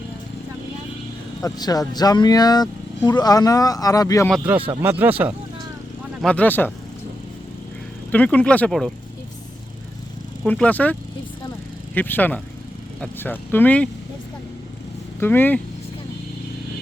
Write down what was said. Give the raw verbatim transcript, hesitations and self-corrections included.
আচ্ছা, জামিয়া কুরআনা আরাবিয়া মাদ্রাসা। মাদ্রাসা মাদ্রাসা। তুমি কোন ক্লাসে পড়ো? কোন ক্লাসে? হিফসানা। আচ্ছা, তুমি? তুমি?